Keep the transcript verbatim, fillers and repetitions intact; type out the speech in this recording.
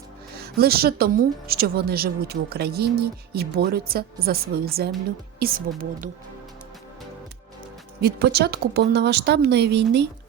Лише тому, що вони живуть в Україні й борються за свою землю і свободу. Від початку повномасштабної війни.